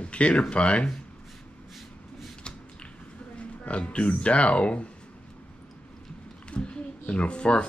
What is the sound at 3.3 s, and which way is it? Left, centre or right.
Speech, left.